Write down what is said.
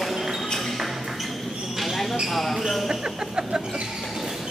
来个跑啊。